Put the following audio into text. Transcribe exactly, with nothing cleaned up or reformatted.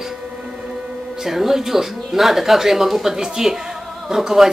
Все равно идешь. Надо, как же я могу подвести руководителя?